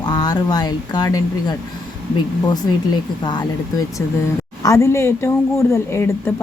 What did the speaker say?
6 wild card എൻട്രികൾ big boss വീട്ടിലേക്ക് കാലെടുത്ത് വെച്ചത്. അതിലേറ്റവും കൂടുതൽ എടുത്ത്.